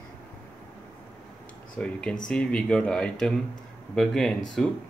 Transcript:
So you can see we got the item burger and soup.